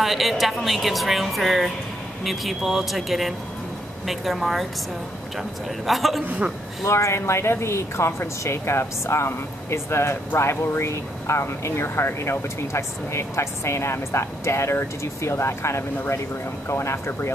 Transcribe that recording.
It definitely gives room for new people to get in, make their mark, so which I'm excited about. Laura, in light of the conference shakeups, is the rivalry in your heart, you know, between Texas and Texas A&M, is that dead, or did you feel that kind of in the ready room going after Bria